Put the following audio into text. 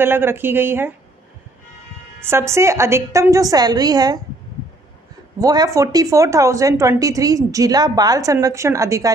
अलग रखी गई है। सबसे अधिकतम जो सैलरी है वो है 44,023 जिला बाल संरक्षण अधिकारी।